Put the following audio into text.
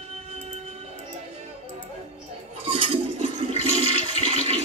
Saya berharap saya boleh.